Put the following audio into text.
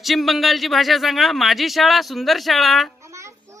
पश्चिम बंगालची भाषा सांगा. माझी शाळा सुंदर शाळा.